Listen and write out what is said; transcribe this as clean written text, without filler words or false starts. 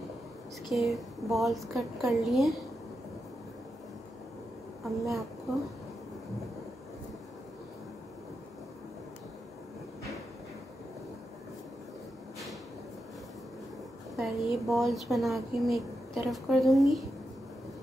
इसके balls cut कर लिए। अब मैं आपको पहले ये बॉल्स बना के मैं एक तरफ कर दूंगी।